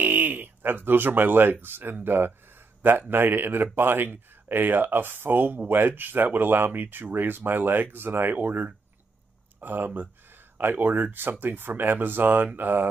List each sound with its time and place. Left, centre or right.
0.0 s speech: right